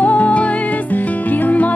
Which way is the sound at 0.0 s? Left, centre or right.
Left.